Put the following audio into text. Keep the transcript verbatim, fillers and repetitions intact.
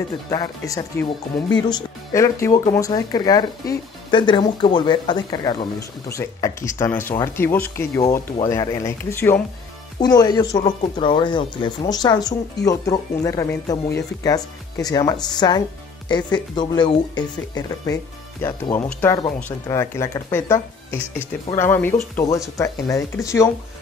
Detectar ese archivo como un virus, el archivo que vamos a descargar, y tendremos que volver a descargarlo, amigos. Entonces aquí están esos archivos que yo te voy a dejar en la descripción. Uno de ellos son los controladores de los teléfonos Samsung y otro una herramienta muy eficaz que se llama S A M F W F R P. Ya te voy a mostrar, vamos a entrar aquí a la carpeta. Es este programa, amigos, todo eso está en la descripción.